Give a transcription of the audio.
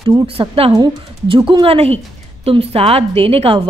टूट सकता हूँ, झुकूंगा नहीं। तुम साथ देने का।